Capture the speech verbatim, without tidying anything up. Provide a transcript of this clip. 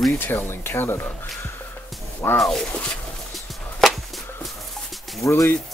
Retail in Canada. Wow. Really?